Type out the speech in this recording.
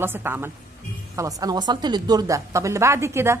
خلاص اتعمل. خلاص أنا وصلت للدور ده. طب اللي بعد كده.